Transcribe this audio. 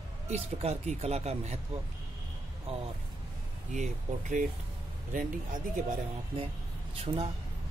इस प्रकार की कला का महत्व और ये पोर्ट्रेट, रेंडरिंग आदि के बारे में आपने सुना।